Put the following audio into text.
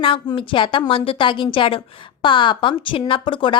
నా చేత మందు తాగించాడు. పాపం చిన్నప్పుడు కూడా.